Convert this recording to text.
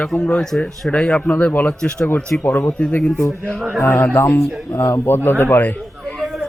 এরকম রয়েছে সেটাই আপনাদের বলার চেষ্টা করছি। পরবর্তীতে কিন্তু দাম বদলাতে পারে।